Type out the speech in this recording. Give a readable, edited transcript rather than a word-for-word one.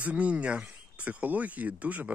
Розуміння психології дуже